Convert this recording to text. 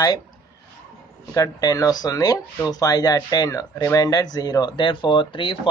ఇక్కడ 10 వస్తుంది. 2 5 జా 10, remainder 0. Therefore 3.